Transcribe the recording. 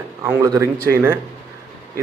அவங்களுக்கு ring chain.